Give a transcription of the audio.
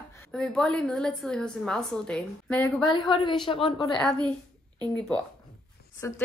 Men vi bor lige midlertidigt hos en meget sød dame. Men jeg kunne bare lige hurtigt vise jer rundt, hvor det er, vi egentlig bor. Så det